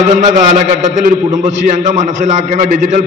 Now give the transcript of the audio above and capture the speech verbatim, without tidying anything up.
കാലഘട്ടത്തിൽ ഒരു കുടുംബശ്രീ അംഗം മനസ്സിലാക്കേണ്ട ഡിജിറ്റൽ.